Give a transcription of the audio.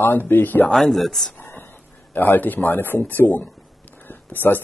A und B hier einsetze, erhalte ich meine Funktion. Das heißt,